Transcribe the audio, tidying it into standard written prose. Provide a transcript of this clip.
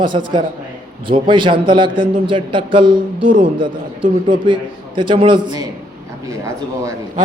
Massage करा, झोपही शांत लागते आणि तुमच्या टक्कल दूर होऊन जातं. तुम्ही टोपी त्याच्यामुळंच. नाही, आपले आजोबा वारले.